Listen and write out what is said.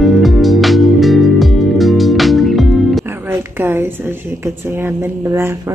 Alright guys, as you can see, I'm in the bathroom.